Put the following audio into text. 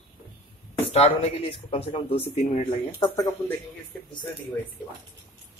Start होने के लिए इसको कम से कम 2 से 3 मिनट लगेंगे। तब तक अपन देखेंगे इसके दूसरे डिवाइस के बारे में।